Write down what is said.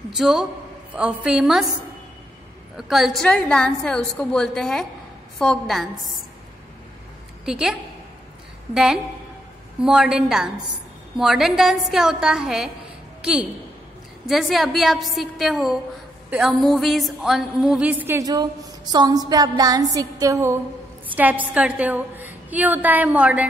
जो famous cultural dance है उसको बोलते हैं फोक डांस, ठीक है। Then modern dance. Modern dance क्या होता है कि जैसे अभी आप सीखते हो मूवीज के जो सॉन्ग्स पे आप डांस सीखते हो, स्टेप्स करते हो, ये होता है मॉडर्न।